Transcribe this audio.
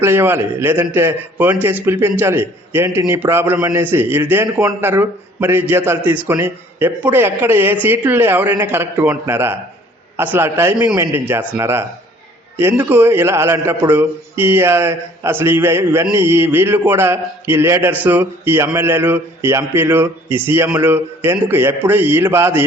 ఇవ్వాలి, లేదంటే ఫోన్ చేసి పిలిపించాలి, ఏంటి నీ ప్రాబ్లం అనేసి. వీళ్ళు దేనికి ఉంటున్నారు మరి జీతాలు తీసుకొని? ఎప్పుడు ఎక్కడ ఏ సీట్లలో ఎవరైనా కరెక్ట్గా ఉంటున్నారా? అసలు ఆ టైమింగ్ మెయింటైన్ చేస్తున్నారా? ఎందుకు ఇలా? అలాంటప్పుడు అసలు ఇవన్నీ ఈ వీళ్ళు కూడా ఈ లీడర్సు, ఈ ఎమ్మెల్యేలు, ఈ ఎంపీలు, ఈ సీఎంలు ఎందుకు ఎప్పుడు వీళ్ళ బాధ?